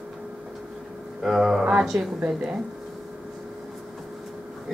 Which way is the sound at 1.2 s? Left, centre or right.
Centre.